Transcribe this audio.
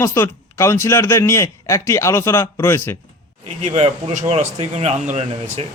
সমস্ত কাউন্সিলরদের নিয়ে একটি আলোচনা রয়েছে। এই যে পুরসভার অস্থায়ী কর্মী আন্দোলনে নেমেছে,